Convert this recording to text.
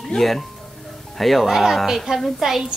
盐，还有啊，给他们在一起。